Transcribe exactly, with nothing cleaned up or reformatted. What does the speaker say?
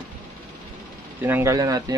Tinanggal na natin.